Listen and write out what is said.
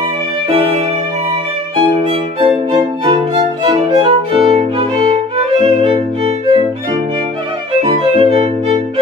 (no speech)